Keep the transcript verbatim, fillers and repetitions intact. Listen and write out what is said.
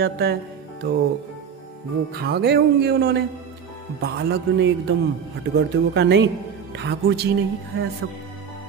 जाता है, तो वो खा गए होंगे उन्होंने। बालक ने एकदम हट करते हुए कहा, नहीं, ठाकुर जी ने ही खाया सब।